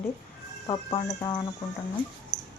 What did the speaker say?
పప్పు వండుదాం అనుకుంటున్నాం.